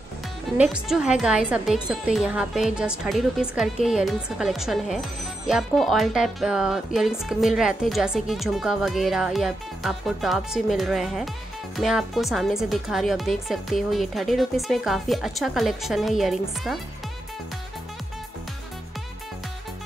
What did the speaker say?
Next जो है guys, आप देख सकते हैं यहाँ पे जस्ट 30 रुपीज़ करके इयरिंग्स का कलेक्शन है। ये आपको all type earrings मिल रहे थे, जैसे कि झुमका वगैरह या आपको टॉप्स भी मिल रहे हैं। मैं आपको सामने से दिखा रही हूँ, आप देख सकते हो ये 30 रुपीज़ में काफ़ी अच्छा कलेक्शन है इयरिंग्स का।